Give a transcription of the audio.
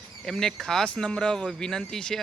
એમને ખાસ નમ્ર વિનંતી છે.